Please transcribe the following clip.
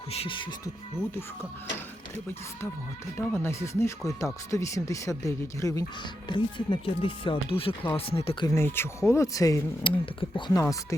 Ще щось тут подушка. Треба діставати. Да, вона зі знижкою. Так, 189 гривень, 30 на 50. Дуже класний такий в неї чохол, оцей, ну, такий пухнастий.